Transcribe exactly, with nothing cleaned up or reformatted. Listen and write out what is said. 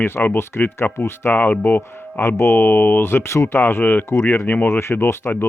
Jest albo skrytka pusta, albo, albo zepsuta, że kurier nie może się dostać do